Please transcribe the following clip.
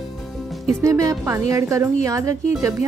इसमें मैं अब पानी ऐड करूँगी। याद रखिए जब भी